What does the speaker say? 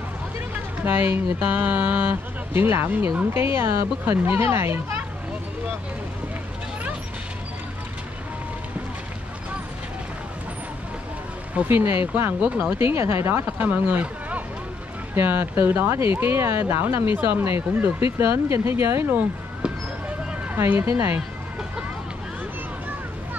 Đây người ta triển lãm những cái bức hình như thế này. Bộ phim này của Hàn Quốc nổi tiếng vào thời đó thật ha mọi người. Và từ đó thì cái đảo Namiseom này cũng được biết đến trên thế giới luôn. Hay như thế này.